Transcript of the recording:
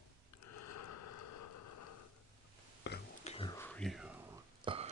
I will care for you.